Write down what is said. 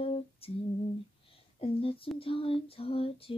Certain, and that's sometimes hard to.